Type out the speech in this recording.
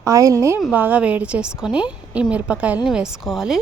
ఆయిల్ని బాగా వేడి చేసుకొని ఈ మిరపకాయలని వేసుకోవాలి.